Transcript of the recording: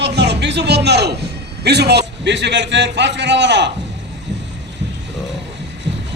పోతున్నారు, బిగుసిపోతున్నారు, BC welfare ఫాస్ట్గా రావాలా?